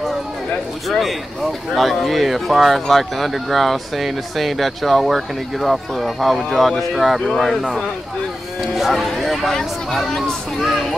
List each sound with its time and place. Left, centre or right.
0.8 s speech: centre
9.2 s speech: centre